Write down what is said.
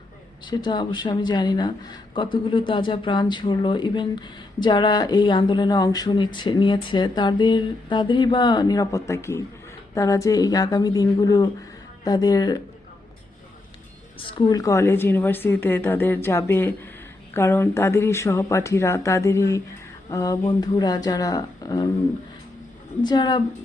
সেটা অবশ্য আমি জানি না। কতগুলো তাজা প্রাণ ঝরলো। ইভেন যারা এই আন্দোলনে অংশ নিয়েছে তাদেরই বা নিরাপত্তা কি? তারা যে এই আগামী দিনগুলো তাদের স্কুল, কলেজ, ইউনিভার্সিটিতে তাদের যাবে, কারণ তাদেরই সহপাঠীরা, তাদেরই বন্ধুরা যারা যারা।